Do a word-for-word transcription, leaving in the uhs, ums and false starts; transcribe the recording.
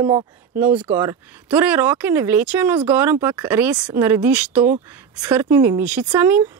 Navzgor. Torej, roke ne vlečejo navzgor, ampak res narediš to s hrbtnimi mišicami.